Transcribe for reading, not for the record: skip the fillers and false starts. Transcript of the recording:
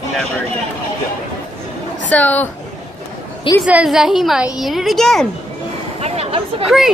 Never again. So, he says that he might eat it again. Crazy.